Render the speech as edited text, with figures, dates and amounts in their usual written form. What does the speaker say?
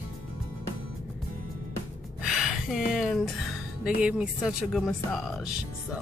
And they gave me such a good massage. So.